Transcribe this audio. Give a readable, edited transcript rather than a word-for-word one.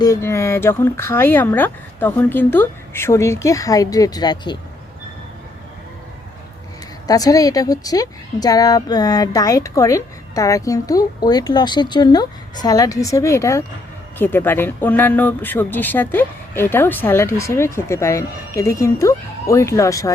যখন খাই আমরা তখন কিন্তু শরীরকে হাইড্রেট রাখে। তাছাড়া এটা হচ্ছে যারা ডায়েট করেন তারা কিন্তু ওয়েট লসের জন্য স্যালাড হিসেবে এটা খেতে পারেন। অন্যান্য সবজির সাথে এটাও স্যালাড হিসেবে খেতে পারেন, এতে কিন্তু ওয়েট লস হয়।